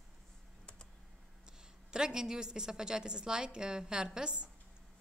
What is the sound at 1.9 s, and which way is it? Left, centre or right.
A woman's voice, centre.